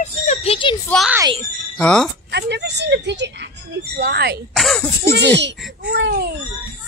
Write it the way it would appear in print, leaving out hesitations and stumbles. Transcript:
I've seen a pigeon fly. Huh? I've never seen a pigeon actually fly. Wait, wait.